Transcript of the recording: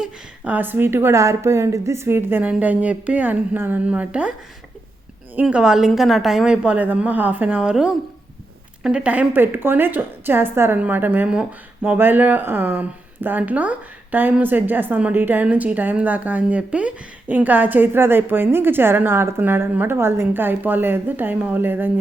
ఆ స్వీట్ కూడా ఆరిపోయి ఉండిద్ది, స్వీట్ తినండి అని చెప్పి అంటున్నాను అనమాట. ఇంకా వాళ్ళు ఇంకా నా టైం అయిపోలేదమ్మా, half an hour అంటే టైం పెట్టుకొనే చేస్తారనమాట. మేము మొబైల్లో దాంట్లో టైం సెట్ చేస్తాం అనమాట, ఈ టైం నుంచి ఈ టైం దాకా అని చెప్పి. ఇంకా చైత్రది అయిపోయింది, ఇంకా చరణ్ ఆడుతున్నాడు అనమాట. వాళ్ళది ఇంకా అయిపోలేదు, టైం అవ్వలేదు అని.